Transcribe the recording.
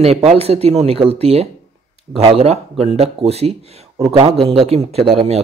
नेपाल से तीनों निकलती है, घाघरा, गंडक, कोसी, और कहाँ? गंगा की मुख्यधारा में।